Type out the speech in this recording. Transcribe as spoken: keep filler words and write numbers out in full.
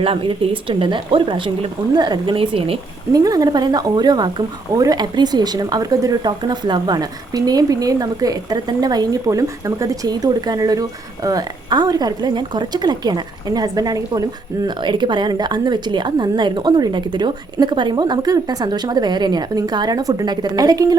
ഇത് ടേസ്റ്റ് ഉണ്ടെന്ന് ഒരു പ്രാവശ്യമെങ്കിലും ഒന്ന് റെക്കഗ്നൈസ് ചെയ്യണേ. നിങ്ങൾ അങ്ങനെ പറയുന്ന ഓരോ വാക്കും ഓരോ അപ്രീസിയേഷനും അവർക്കതൊരു token of love ആണ്. പിന്നെയും പിന്നെയും നമുക്ക് എത്ര തന്നെ വയ്യെങ്കിൽ പോലും നമുക്കത് ചെയ്തു കൊടുക്കാനുള്ളൊരു ആ ഒരു കാര്യത്തിൽ ഞാൻ കുറച്ചൊക്കെ ലക്കിയാണ്. എന്റെ ഹസ്ബൻഡ് ആണെങ്കിൽ പോലും ഇടയ്ക്ക് പറയാറുണ്ട്, അന്ന് വെച്ചില്ലേ അത് നന്നായിരുന്നു, ഒന്നുകൂടി ഉണ്ടാക്കി തരുമോ എന്നൊക്കെ പറയുമ്പോൾ നമുക്ക് കിട്ടുന്ന സന്തോഷം അത് വേറെ തന്നെയാണ്. അപ്പോൾ നിങ്ങൾക്ക് ആരാണോ ഫുഡ് ഉണ്ടാക്കി തരുന്നത്, ഇടയ്ക്കെങ്കിലും.